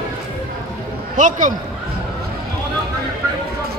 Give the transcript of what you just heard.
Hook him.